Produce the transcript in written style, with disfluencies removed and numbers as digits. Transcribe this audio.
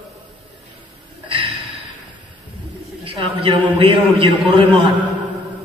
Ndashaka kugira ngo mbwire urubyiruko rurimo hano.